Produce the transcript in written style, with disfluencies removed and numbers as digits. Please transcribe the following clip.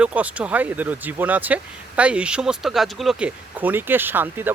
কষ্ট হয়, এদেরও জীবন আছে। তাই এই সমস্ত গাছগুলোকে ক্ষণিকের শান্তি দেওয়া।